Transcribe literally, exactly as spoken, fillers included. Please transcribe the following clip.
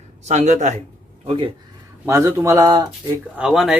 सांगत आहे. ओके, माझं तुम्हाला एक आव्हान आहे.